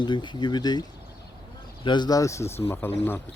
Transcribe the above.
Dünkü gibi değil. Biraz daha ısınsın bakalım ne yapacak.